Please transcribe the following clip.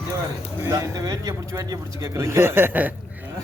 இந்த வேட்டியை பிடிச்சி கேட்குறேன்.